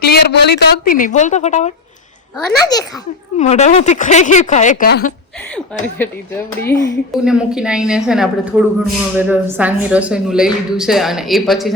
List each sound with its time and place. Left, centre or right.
0.0 s a woman's voice: left
3.3 s speech: left
6.0 s speech: centre
7.1 s a woman's voice: centre